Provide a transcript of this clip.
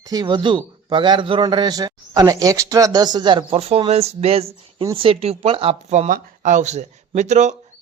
વધુ પગાર ધોરણ રહેશે અને extra 10,000 performance base incentive પણ આપવામાં આવશે, મિત્રો.